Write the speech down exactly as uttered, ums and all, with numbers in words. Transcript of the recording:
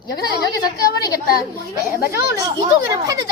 영상은 여기서 꺼버리겠다. 예, 마지막으로 이동이를 패드.